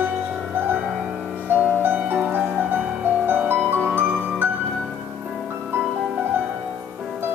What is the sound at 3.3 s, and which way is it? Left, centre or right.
Music, right.